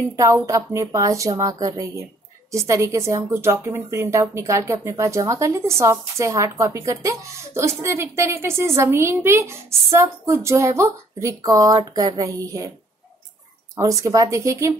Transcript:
Out अपने पास जमा कर रही है। जिस तरीके से हम कुछ document print out निकाल के अपने पास जमा कर लेते, सॉफ्ट से हार्ड कॉपी करते, तो इस तरीके से जमीन भी सब कुछ जो है वो रिकॉर्ड कर रही है। और उसके बाद देखिए कि।